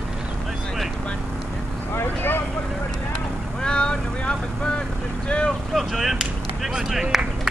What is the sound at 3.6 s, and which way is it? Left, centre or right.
Vehicle, centre.